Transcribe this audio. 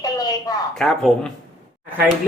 กันเลยค่ะ ครับผม ใคร